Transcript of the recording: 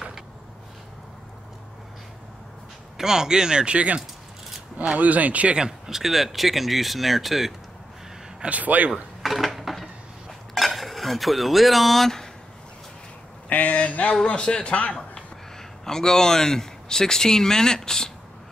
Come on, get in there, chicken. I don't want to lose any chicken. Let's get that chicken juice in there too. That's flavor. I'm going to put the lid on, and now we're going to set a timer. I'm going 16 minutes.